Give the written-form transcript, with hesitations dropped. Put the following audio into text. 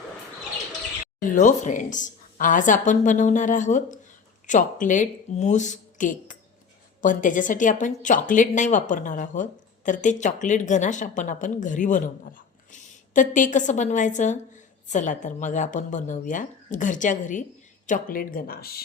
Hello friends, आज आपण बनवणार आहोत chocolate mousse cake. पण त्याच्यासाठी आपण चॉकलेट नाही वापरणार आहोत, तर ते चॉकलेट गनाश आपण घरी बनवणार आहोत. तर ते कसं बनवायचं, चला तर मग आपण बनवूया घरच्या घरी चॉकलेट गनाश.